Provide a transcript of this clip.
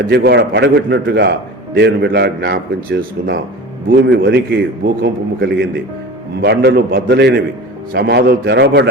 మధ్య గోడ పడగొట్టినట్టుగా దేవుని బిడ్డ జ్ఞాపకం చేసుకుందాం. భూమి వణికి భూకంపము కలిగింది, బండలు బద్దలైనవి, సమాధులు తెరవబడ్డాయి.